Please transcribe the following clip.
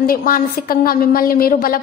మానసికంగా మిమ్మల్ని మీరు బల